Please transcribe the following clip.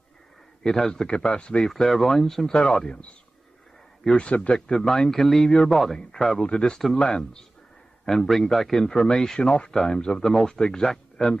It has the capacity of clairvoyance and clairaudience. Your subjective mind can leave your body, travel to distant lands, and bring back information ofttimes of the most exact and